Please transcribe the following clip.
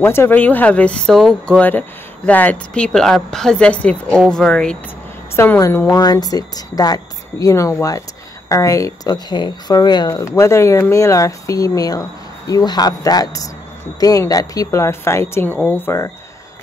Whatever you have is so good that people are possessive over it. Someone wants it, that, you know what. All right, okay, for real. Whether you're male or female, you have that thing that people are fighting over.